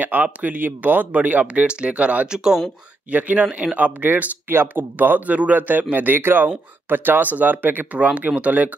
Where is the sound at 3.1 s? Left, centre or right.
Right.